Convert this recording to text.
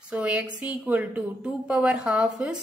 So x equal to 2 power half is